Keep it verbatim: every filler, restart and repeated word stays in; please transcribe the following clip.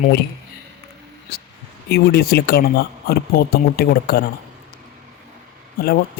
മൂരി. ഈ വീഡിയോസിൽ കാണുന്ന ഒരു പോത്തൻകുട്ടി കൊടുക്കാനാണ്. നല്ല.